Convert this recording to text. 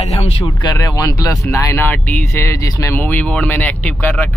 आज हम शूट कर रहे हैं OnePlus 9RT से, जिसमें मूवी मोड मैंने एक्टिव कर रखा।